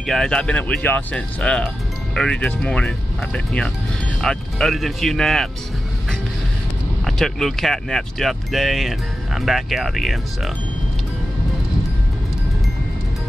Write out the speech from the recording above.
Guys, I've been up with y'all since early this morning. I've been, you know, other than a few naps, I took little cat naps throughout the day, and I'm back out again, so.